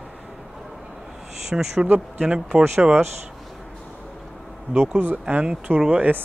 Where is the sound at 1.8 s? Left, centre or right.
Right.